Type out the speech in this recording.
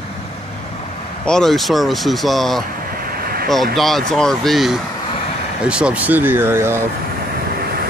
Auto Services, well, Dodd's RV, a subsidiary of.